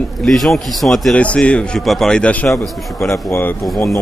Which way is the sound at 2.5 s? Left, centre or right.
Centre.